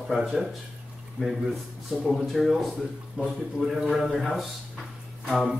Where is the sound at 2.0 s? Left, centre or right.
Centre.